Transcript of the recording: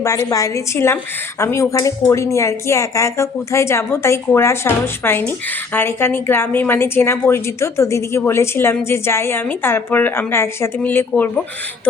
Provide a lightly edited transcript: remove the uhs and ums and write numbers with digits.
বাইরে ছিলাম, আমি ওখানে করিনি আর কি, একা একা কোথায় যাব তাই করার সাহস পাইনি। আর এখানে গ্রামে মানে চেনা পরিচিত, তো দিদিকে বলেছিলাম যে যাই আমি, তারপর আমরা একসাথে মিলে করব। তো।